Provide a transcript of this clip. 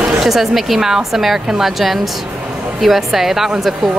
Just says Mickey Mouse, American Legend, USA. That one's a cool